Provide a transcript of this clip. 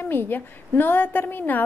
Semilla no determinaba.